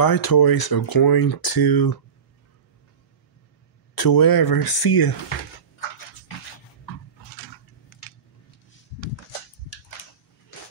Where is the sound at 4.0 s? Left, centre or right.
Left.